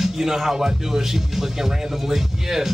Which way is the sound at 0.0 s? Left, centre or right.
Centre.